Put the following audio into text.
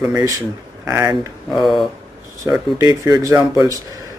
Inflammation. And so to take few examples,